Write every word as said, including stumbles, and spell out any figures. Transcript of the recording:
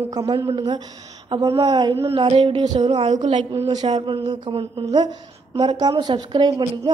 Comment பண்ணுங்கள். அப்புறமா இன்னும் நிறைய வீடியோஸ் வரும், அதுக்கும் லைக் பண்ணுங்கள், ஷேர் பண்ணுங்கள், கமெண்ட் பண்ணுங்கள். மறக்காமல் சப்ஸ்கிரைப் பண்ணுங்கள்.